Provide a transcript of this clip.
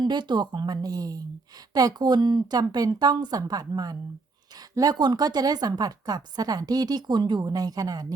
ด้วยตัวของมันเอง แต่คุณจำเป็นต้องสัมผัสมัน และคุณก็จะได้สัมผัสกับสถานที่ที่คุณอยู่ในขณะ